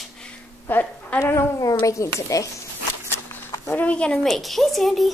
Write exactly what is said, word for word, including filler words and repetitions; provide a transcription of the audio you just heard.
But I don't know what we're making today. What are we gonna make? Hey, Sandy.